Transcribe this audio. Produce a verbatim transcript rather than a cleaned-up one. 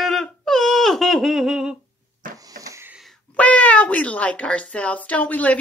Oh. Well, we like ourselves, don't we, Livy?